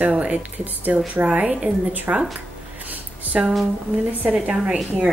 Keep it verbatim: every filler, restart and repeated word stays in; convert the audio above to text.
So it could still dry in the truck. So I'm gonna set it down right here.